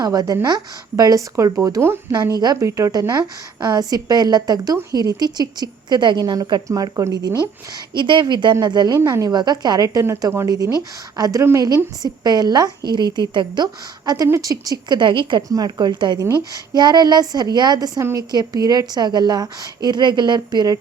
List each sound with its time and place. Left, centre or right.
0.0 s speech: right
1.8 s speech: right
2.2 s a woman's voice: right
2.6 s speech: right
3.2 s a woman's voice: right
6.9 s speech: right
7.9 s a woman's voice: right
8.9 s speech: right
9.3 s a woman's voice: right
10.0 s a woman's voice: right
14.0 s a woman's voice: right
15.4 s a woman's voice: right